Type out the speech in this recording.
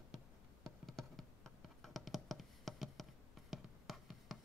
(no speech)